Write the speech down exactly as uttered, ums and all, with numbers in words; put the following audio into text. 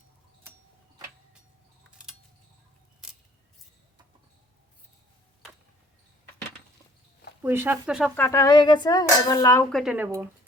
পুঁই শাক তো সব কাটা হয়ে গেছে, এবার লাউ কেটে নেব।